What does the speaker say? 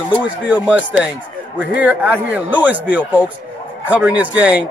The Lewisville Mustangs. We're here out here in Lewisville, folks, covering this game.